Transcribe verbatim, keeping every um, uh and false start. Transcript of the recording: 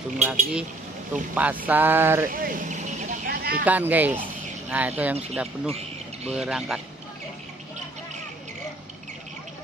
Langsung lagi ke pasar ikan guys. Nah, itu yang sudah penuh berangkat.